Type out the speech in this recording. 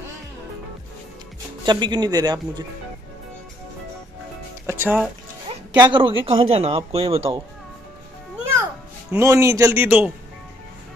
चाबी क्यों नहीं दे रहे आप मुझे? अच्छा क्या करोगे, कहाँ जाना आपको ये बताओ। नो। नो नहीं, जल्दी दो।